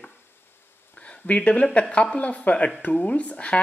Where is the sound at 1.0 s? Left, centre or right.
Left.